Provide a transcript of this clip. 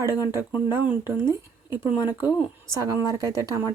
అడుగంటకుండా ఉంటుంది. ఇప్పుడు మనకు సగం వరకు అయితే టమాటా.